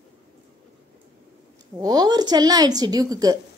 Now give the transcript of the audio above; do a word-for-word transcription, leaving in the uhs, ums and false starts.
Over செல்லம் ஆயிடுச்சு டியூக்குக்கு.